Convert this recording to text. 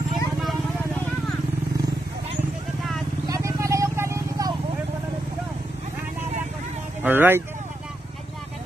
Alright.